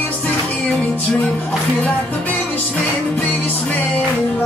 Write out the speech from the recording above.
To hear me dream. I feel like the biggest man, the biggest man.